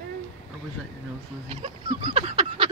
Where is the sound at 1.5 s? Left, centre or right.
Right.